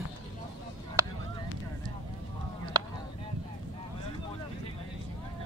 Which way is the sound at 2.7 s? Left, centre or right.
Centre.